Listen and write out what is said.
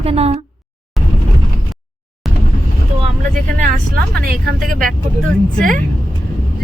না। তো আমরা যেখানে আসলাম, মানে এখান থেকে ব্যাক করতে হচ্ছে।